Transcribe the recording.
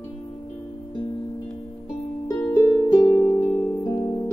(no speech)